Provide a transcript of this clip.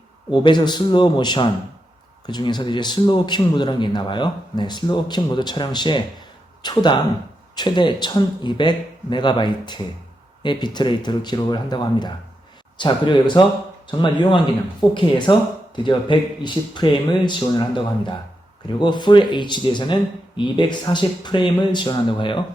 5배속 슬로우 모션, 그 중에서도 이제 slow quick mode라는 게 있나 봐요. 네, slow quick mode 촬영 시에 초당 최대 1200메가바이트의 bitrate로 기록을 한다고 합니다. 자, 그리고 여기서 정말 유용한 기능, 4K에서 드디어 120프레임을 지원을 한다고 합니다. 그리고 Full HD에서는 240프레임을 지원한다고 해요.